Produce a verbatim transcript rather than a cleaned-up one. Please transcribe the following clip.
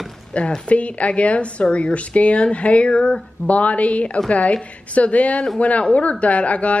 uh, feet, I guess, or your skin, hair, body, okay. So then when I ordered that, I got